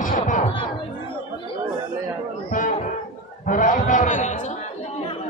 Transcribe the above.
तो बुराई पर।